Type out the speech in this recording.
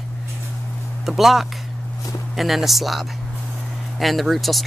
The block and then the slab. And the roots will